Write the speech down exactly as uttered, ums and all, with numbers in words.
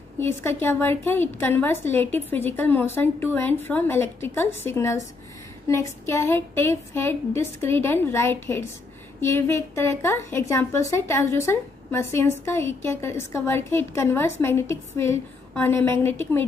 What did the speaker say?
ये इसका क्या वर्क है? It converts relative physical motion to and from electrical signals. Next क्या है? Tape head, disc read and write heads. ये भी एक तरह का एग्जाम्पल्स है ट्रांसड्यूसर मशीन्स का। ये क्या कर, इसका वर्क है? It converts magnetic field on a magnetic.